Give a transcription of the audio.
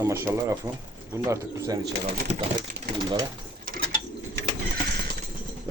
Maşallah rafı. Bunu da artık bu sene içeri aldık. Kafes bitti bunlara.